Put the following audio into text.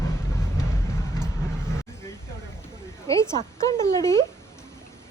ഏയ്, ചക്ക ഉണ്ടല്ലോടി.